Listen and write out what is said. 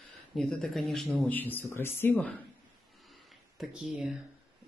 Нет, это, конечно, очень все красиво. Такие.